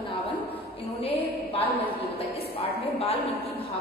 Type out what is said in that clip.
मनावन, इन्होंने बाल मन की, मतलब इस पाठ में बाल मन की।